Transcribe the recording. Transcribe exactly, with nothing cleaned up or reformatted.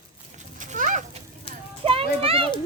Ay,